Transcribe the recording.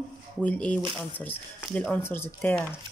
والايه وال answers. دي ال answers بتاع.